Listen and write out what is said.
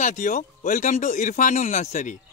साथियों, welcome to Irfanul nursery.